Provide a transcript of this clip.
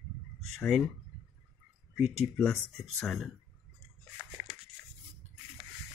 Sine pt plus epsilon.